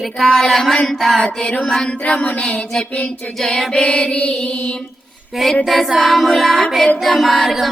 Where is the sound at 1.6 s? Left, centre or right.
Centre.